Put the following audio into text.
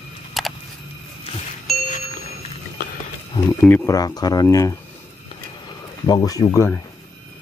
Ini perakarannya bagus juga nih.